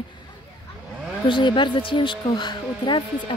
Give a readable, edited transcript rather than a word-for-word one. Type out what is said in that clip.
Tylko że je bardzo ciężko utrafić, a